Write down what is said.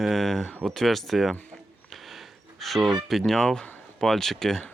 Отверстия, що підняв пальчики.